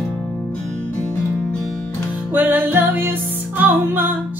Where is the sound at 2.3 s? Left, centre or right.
Right.